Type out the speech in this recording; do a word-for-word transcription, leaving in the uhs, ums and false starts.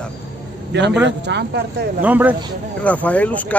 Nombre. Nombre. Rafael Uzcategui.